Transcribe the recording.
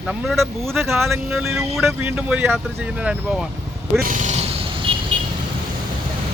നമ്മളുടെ ഭൂതകാലങ്ങളിലൂടെ വീണ്ടും ഒരു യാത്ര ചെയ്യുന്ന ഒരു അനുഭവമാണ്. ഒരു.